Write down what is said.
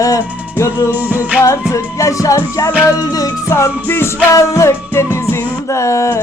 Yorulduk artık, yaşarken öldük san pişmanlık denizinde.